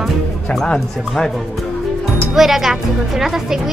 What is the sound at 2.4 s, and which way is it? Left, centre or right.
Speech, centre.